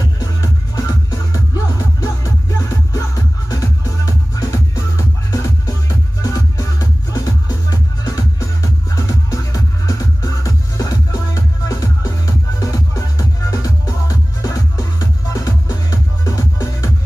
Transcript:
Yo, yo, yo, yo.